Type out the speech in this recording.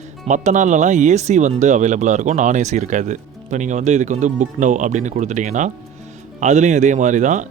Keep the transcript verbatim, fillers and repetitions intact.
மற்ற நாள்லலாம் ஏசி வந்து அவைலபிளாக இருக்கும், நான் ஏசி இருக்காது. இப்போ நீங்கள் வந்து இதுக்கு வந்து புக் now அப்படின்னு கொடுத்துட்டிங்கன்னா அதுலேயும் இதே மாதிரி தான்.